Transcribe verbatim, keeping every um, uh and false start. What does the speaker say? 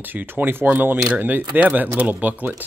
To twenty-four millimeter, and they, they have a little booklet.